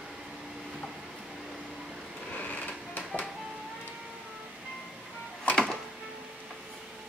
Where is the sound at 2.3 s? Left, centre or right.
Left.